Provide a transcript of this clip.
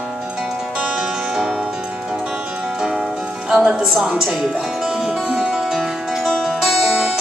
I'll let the song tell you about it.